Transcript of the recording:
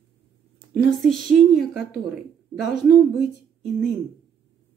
насыщение которой должно быть иным.